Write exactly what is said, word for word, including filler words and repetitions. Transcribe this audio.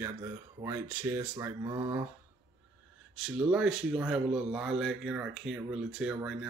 Got the white chest like mom. She look like she gonna have a little lilac in her. I can't really tell right now.